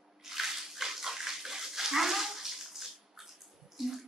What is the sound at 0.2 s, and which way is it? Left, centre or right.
Bathtub, centre.